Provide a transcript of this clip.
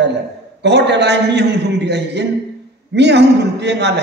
Le ka hotel a hi mi hung lhung ding ahin, mi ahung lhun teng le.